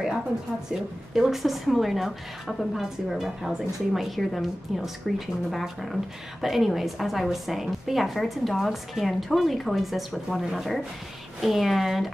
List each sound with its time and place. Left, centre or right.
0.7 s speech: centre